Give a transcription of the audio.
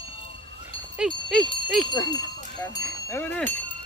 เอ้ยเอ้ยเอ้ย เฮ้ยมาดิ